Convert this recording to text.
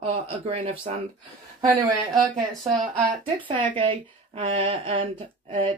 Or a grain of sand. Anyway, okay, so I did Fergie and